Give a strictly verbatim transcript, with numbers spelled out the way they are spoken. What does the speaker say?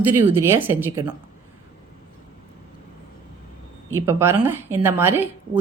உதிரி உதிரியாக செஞ்சுக்கணும். இப்போ பாருங்கள், இந்த மாதிரி.